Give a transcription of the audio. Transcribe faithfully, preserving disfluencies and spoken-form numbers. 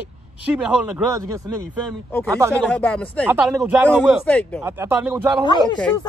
She been holding a grudge against the nigga, you feel me? I thought Okay, you shot her by mistake. I thought the nigga was driving her whip. Mistake, though. I, I thought the nigga was driving her whip. Okay.